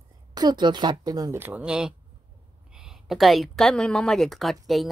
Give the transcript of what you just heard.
躊躇しちゃってるんですよね。だから一回も今まで使っていな